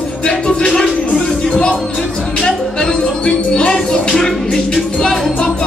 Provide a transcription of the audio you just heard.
Deckt uns den Rücken, du bist gebrochen, lebst im Netz deines verfickten Lebens auf Krücken. Ich bin frei und mach.